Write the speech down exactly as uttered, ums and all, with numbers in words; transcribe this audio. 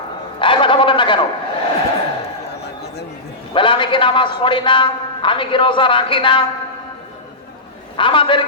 এক কথা বলেন না কেন? বলে আমি কি নামাজ পড়ি না? আমি কি রোজা রাখি না? আমাদের।